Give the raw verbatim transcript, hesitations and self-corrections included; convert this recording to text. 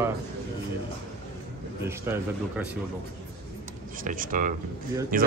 И, я считаю, забил красивый гол. Считаете, что не